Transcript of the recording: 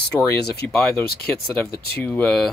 Story is if you buy those kits that have the two